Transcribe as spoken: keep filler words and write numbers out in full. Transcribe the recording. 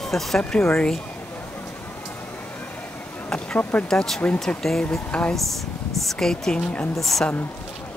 Of February. A proper Dutch winter day with ice, skating and the sun.